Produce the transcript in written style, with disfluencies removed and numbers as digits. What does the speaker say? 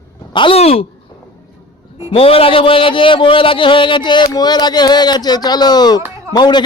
আলু মৌয়ের আগে হয়ে গেছে, মৌয়ের আগে হয়ে গেছে, মৌয়ের আগে হয়ে গেছে। চলো মৌ রেখে।